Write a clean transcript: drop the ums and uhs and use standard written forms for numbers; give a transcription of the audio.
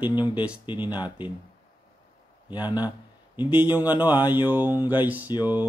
Yung destiny natin. Yan na. Hindi yung ano ha, yung guys, yung